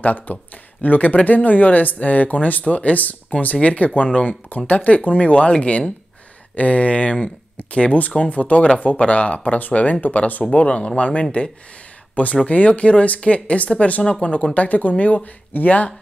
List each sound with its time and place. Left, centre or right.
0.0 s speech: left
12.4 s speech: left